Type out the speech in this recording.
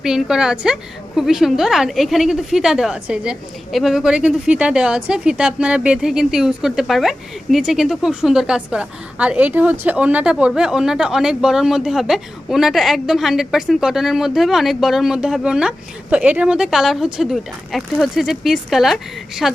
Print করা আছে, খুবই সুন্দর। আর এখানে কিন্তু ফিতা দেওয়া আছে, যে এভাবে করে কিন্তু ফিতা দেওয়া আছে। ফিতা আপনারা বেঁধে কিন্তু ইউজ করতে পারবেন। নিচে কিন্তু খুব সুন্দর কাজ করা। আর এটা হচ্ছে ওড়নাটা পড়বে, ওড়নাটা অনেক বড়োর মধ্যে হবে। ওড়নাটা একদম 100% কটনের মধ্যে হবে, অনেক বড়োর মধ্যে হবে ওড়না। তো এটার মধ্যে কালার হচ্ছে দুইটা, একটা হচ্ছে যে পিস কালার, সাদা।